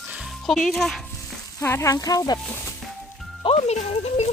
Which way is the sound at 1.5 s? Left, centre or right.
Left.